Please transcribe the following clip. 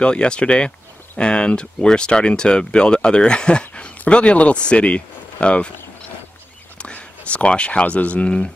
Built yesterday, and we're starting to build other, we're building a little city of squash houses and